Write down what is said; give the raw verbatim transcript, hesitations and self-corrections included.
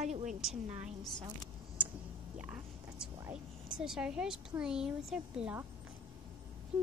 It went to nine, so yeah, that's why. So sorry, here's playing with her block.